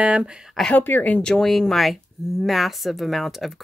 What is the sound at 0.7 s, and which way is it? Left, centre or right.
Speech, left.